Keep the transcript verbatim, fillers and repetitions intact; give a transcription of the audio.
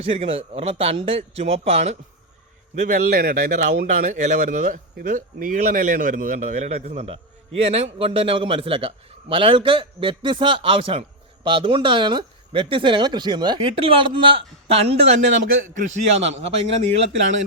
ശരിക്കുന്നത് ഒരെണ്ണം തണ്ട് ചുമപ്പാണ്, ഇത് വെള്ളയാണ് കേട്ടോ. അതിന്റെ റൗണ്ടാണ് ഇല വരുന്നത്, ഇത് നീളൻ ഇലയാണ് വരുന്നത്. കണ്ടോ ഇലയുടെ വ്യത്യാസം കണ്ടോ? ഈ ഇനം കൊണ്ട് തന്നെ നമുക്ക് മനസ്സിലാക്കാം മലയാളികൾക്ക് വ്യത്യസ്ത ആവശ്യമാണ്. അപ്പം അതുകൊണ്ടാണ് വ്യത്യസ്ത ഇനങ്ങൾ കൃഷി ചെയ്യുന്നത്. വീട്ടിൽ വളർത്തുന്ന തണ്ട് തന്നെ നമുക്ക് കൃഷി ചെയ്യാവുന്നതാണ്. അപ്പം ഇങ്ങനെ നീളത്തിലാണ്.